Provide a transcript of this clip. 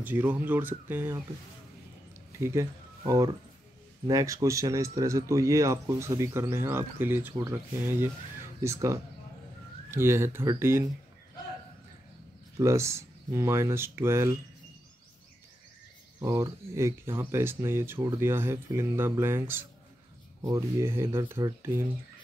0 हम जोड़ सकते हैं यहाँ पे, ठीक है। और नेक्स्ट क्वेश्चन है इस तरह से, तो ये आपको सभी करने हैं, आपके लिए छोड़ रखे हैं ये। इसका ये है 13 प्लस माइनस 12, और एक यहाँ पे इसने ये छोड़ दिया है fill in the blanks, और ये है इधर 13।